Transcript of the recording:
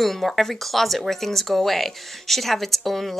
Or every closet where things go away should have its own.